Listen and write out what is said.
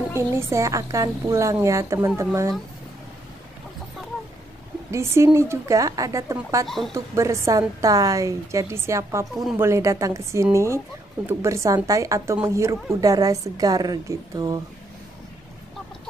Ini saya akan pulang ya teman-teman. Di sini juga ada tempat untuk bersantai. Jadi siapapun boleh datang ke sini untuk bersantai atau menghirup udara segar gitu.